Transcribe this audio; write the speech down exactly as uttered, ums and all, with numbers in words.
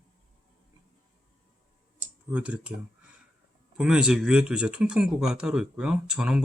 보여드릴게요. 보면 이제 위에도 이제 통풍구가 따로 있고요. 전원.